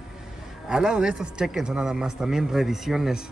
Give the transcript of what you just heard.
Al lado de estos, chéquense nada más, también reediciones.